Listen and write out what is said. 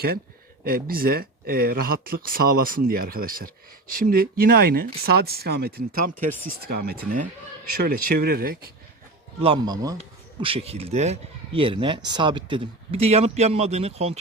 Bize rahatlık sağlasın diye arkadaşlar. Şimdi yine aynı saat istikametinin tam tersi istikametine şöyle çevirerek lambamı bu şekilde yerine sabitledim. Bir de yanıp yanmadığını kontrol